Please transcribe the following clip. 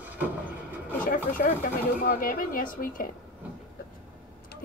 For sure, for sure. Can we do more gaming? Yes, we can.